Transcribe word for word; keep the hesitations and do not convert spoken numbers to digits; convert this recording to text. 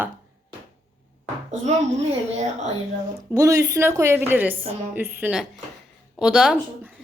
O zaman bunu yemeğe ayıralım. Bunu üstüne koyabiliriz. Tamam. Üstüne. O da Çok.